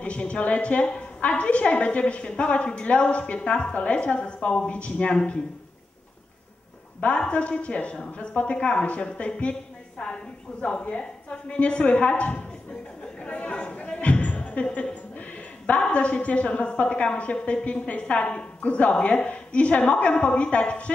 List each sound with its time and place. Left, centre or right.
0.0 s a woman's voice: left
7.0 s a woman's voice: left